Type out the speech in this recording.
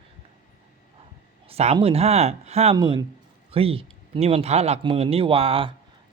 35,000 50,000เฮ้ยนี่มันพระหลักหมื่นนี่หว่า